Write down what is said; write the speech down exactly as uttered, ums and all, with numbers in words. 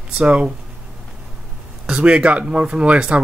So, because we had gotten one from the last time.